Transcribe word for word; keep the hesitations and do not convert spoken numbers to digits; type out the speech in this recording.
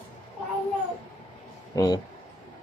Mm.